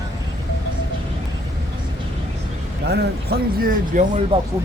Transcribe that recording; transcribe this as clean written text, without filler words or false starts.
나는 황제의 명을 받고.